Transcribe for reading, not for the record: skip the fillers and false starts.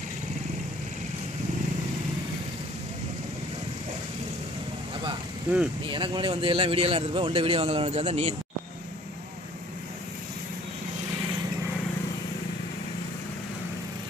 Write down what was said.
அப்பா, நீ எனக்கு முன்னாடி வந்து எல்லாம் வீடியோலாம் எடுத்துட்டு போய் உன்ட வீடியோ வாங்கலாம்னு நினச்சா நீ.